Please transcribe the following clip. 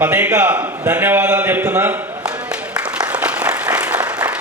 ప్రత్యేక ధన్యవాదాలు చెప్తున్నా.